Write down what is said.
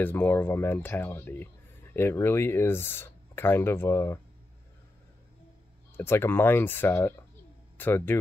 Is more of a mentality. It really is kind of a, it's like a mindset to do.